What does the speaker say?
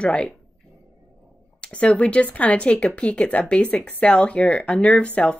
So if we just kind of take a peek, it's a basic cell here, a nerve cell.